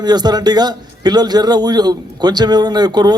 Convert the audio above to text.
చేస్తారంటే ఇక పిల్లలు జర్ర కొంచెం ఎవరన్నా ఎక్కువ రోజు.